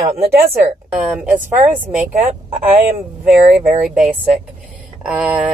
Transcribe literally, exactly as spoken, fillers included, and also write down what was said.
Out in the desert. Um, as far as makeup, I am very, very basic. Uh,